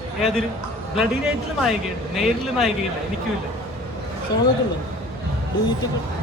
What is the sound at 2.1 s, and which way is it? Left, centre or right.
Speech, centre.